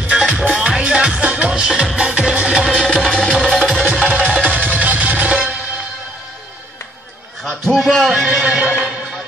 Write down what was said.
Хатуба.